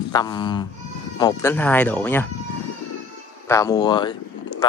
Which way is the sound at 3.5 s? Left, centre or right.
Centre.